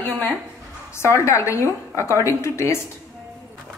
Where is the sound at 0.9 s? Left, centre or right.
Left.